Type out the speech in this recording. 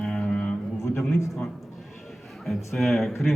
Видавництва. Це Крим.